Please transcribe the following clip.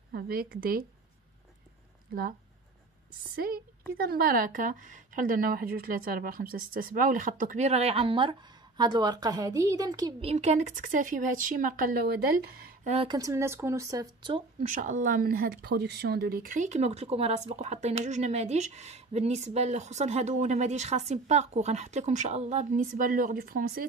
Avec des lacets. إذا بركة. شحال درنا؟ واحد، جوج، ثلاثة، أربعة، خمسة، ستة، سبعة. واللي خطو كبير راه غيعمر هاد الورقة هادي. إذا بإمكانك تكتفي بهذا الشيء، ما قل ودل. كنتمنى تكونوا استفدتوا ان شاء الله من هاد ال production de l'écrit. كما قلت لكم راه سبق وحطينا جوج نماذج بالنسبة، خصوصا هادو نماذج خاصين par cours. غنحط لكم ان شاء الله بالنسبة l'heure du français.